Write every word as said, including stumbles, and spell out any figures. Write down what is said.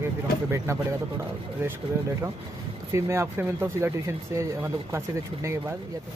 फिर वहाँ पे बैठना पड़ेगा, तो थोड़ा रेस्ट करके बैठ रहा हूँ। तो फिर मैं आपसे मिलता हूँ सीधा ट्यूशन से, मतलब क्लासेस से छूटने के बाद या तो।